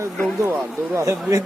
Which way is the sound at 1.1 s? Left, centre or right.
Right.